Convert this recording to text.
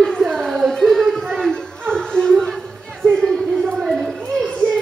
De notre ami Arthur, c'est donc désormais le 11e.